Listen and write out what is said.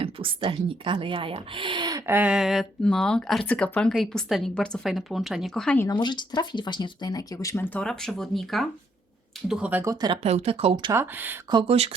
Pustelnik, ale jaja. No, arcykapłanka i pustelnik, bardzo fajne połączenie. Kochani, no możecie trafić właśnie tutaj na jakiegoś mentora, przewodnika duchowego, terapeutę, coacha, kogoś,